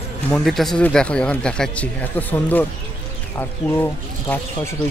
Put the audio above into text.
মন্দিরটা শুধু দেখো, এখন দেখাচ্ছি, এত সুন্দর। আর পুরো গাছ ফাছ।